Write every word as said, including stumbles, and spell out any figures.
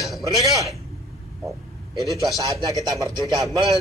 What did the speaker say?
Merdeka! Ini sudah saatnya kita merdeka.